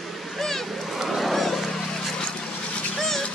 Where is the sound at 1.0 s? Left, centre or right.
Centre.